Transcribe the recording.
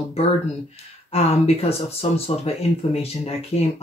Burden because of some sort of information that came.